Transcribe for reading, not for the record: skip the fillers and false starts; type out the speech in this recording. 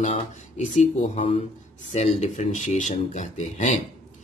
इसी को हम सेल डिफरेंशिएशन कहते हैं।